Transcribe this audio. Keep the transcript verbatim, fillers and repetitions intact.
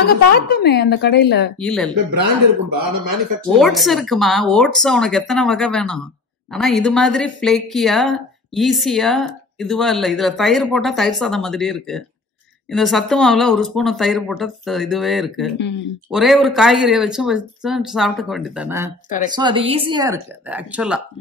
நாங்க பார்த்தோமே அந்த கடையில. இல்ல இல்ல. பிராண்ட் இருக்கும்பா, ஆனா மேனுஃபேக்சரிங் ஓட்ஸ் இருக்குமா? ஓட்ஸ் உனக்கு எத்தனை வகை வேணும்? ஆனா இது மாதிரி ஃபிளேக்கியா ஈஸியா இதுவா இல்ல. இதுல தயிர் போட்டா தயிர் சாதம் மாதிரியே இருக்கு. இந்த சத்து மாவுல ஒரு ஸ்பூன் தயிர் போட்டா த- இதுவே இருக்கு. ஒரே ஒரு காய்கறியை வச்சு வச்சு சாப்பிட்டுக்க வேண்டியதானே. கரெக்ட். ஸோ அது ஈஸியா இருக்கு அது ஆக்சுவலா.